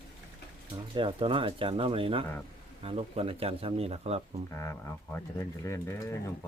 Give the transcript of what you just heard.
เอาแล้วตัวเนาะอาจารย์เนาะมื้อนี้เนาะ ครับ รบกวนอาจารย์ซ้ำนี่แหละครับผม ครับ เอาขอเจริญเจริญเด้อโยม